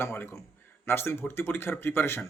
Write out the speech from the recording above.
আসসালামু আলাইকুম। নার্সিং ভর্তি পরীক্ষার প্রিপারেশন।